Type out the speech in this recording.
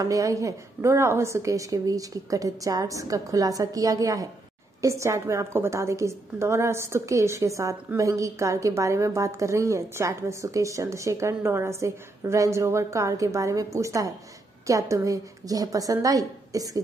सामने आई है। नोरा और सुकेश के बीच की कथित चैट्स का खुलासा किया गया है। इस चैट में आपको बता दें कि नोरा सुकेश के साथ महंगी कार के बारे में बात कर रही है। चैट में सुकेश चंद्रशेखर नोरा से range rover car के बारे में पूछता है, क्या तुम्हें यह पसंद आई? इसके